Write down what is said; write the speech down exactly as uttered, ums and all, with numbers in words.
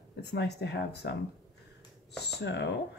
It's nice to have some. So.